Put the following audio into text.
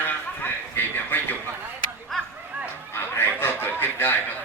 เกมยังไม่จบครับ อะไรก็เกิดขึ้นได้ครับ